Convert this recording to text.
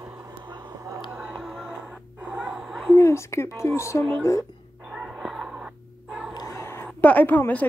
I'm gonna skip through some of it. But I promise I